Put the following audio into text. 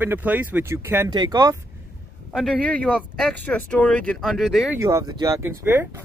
Into place, which you can take off. Under here you have extra storage, and under there you have the jack and spare.